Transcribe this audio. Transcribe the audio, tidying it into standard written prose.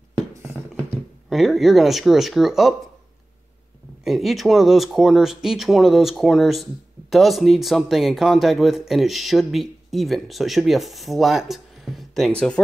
Right here, you're going to screw a screw up in each one of those corners. Each one of those corners does need something in contact with, and it should be even. So it should be a flat thing. So